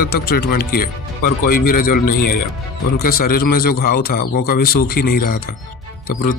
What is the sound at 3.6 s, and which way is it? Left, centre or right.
A man's voice, left.